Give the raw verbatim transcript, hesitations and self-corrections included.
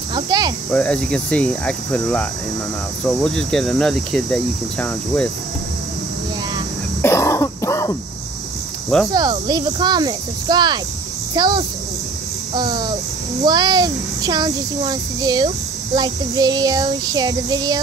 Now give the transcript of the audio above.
Okay. But as you can see, I can put a lot in my mouth. So we'll just get another kid that you can challenge with. Yeah. Well. So, leave a comment, subscribe. Tell us uh, what challenges you want us to do. Like the video, share the video.